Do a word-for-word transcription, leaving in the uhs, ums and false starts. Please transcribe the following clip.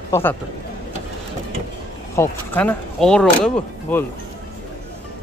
To'xtab tur. Xo'p, qani? Og'irroq bu. Bo'ldi.